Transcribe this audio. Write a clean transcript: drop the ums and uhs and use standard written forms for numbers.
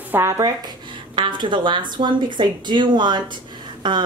Fabric after the last one because I do want